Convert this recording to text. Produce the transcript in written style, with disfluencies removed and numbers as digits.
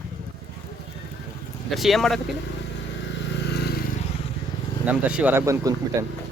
ದರ್ಶಿ, ಏನು ಮಾಡಕತ್ತಿಲ್ಲ? ನಮ್ಮ ದರ್ಶಿ ಹೊರಗೆ ಬಂದು ಕುಂತ್ಬಿಟ್ಟನ್.